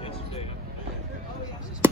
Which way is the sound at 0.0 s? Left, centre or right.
Centre.